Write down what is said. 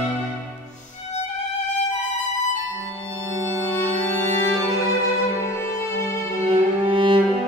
(no speech)